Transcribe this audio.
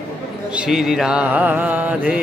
Shri Radhe.